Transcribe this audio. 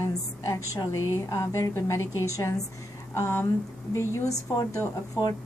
Actually, very good medications. We use for